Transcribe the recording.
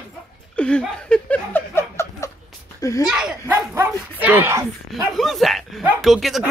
Go, who's that? Go get the.